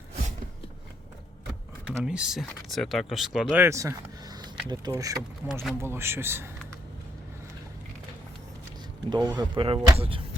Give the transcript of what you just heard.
На місці. Це також складається для того, щоб можна було щось довге перевозити.